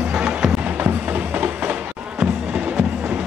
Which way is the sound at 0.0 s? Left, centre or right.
Centre.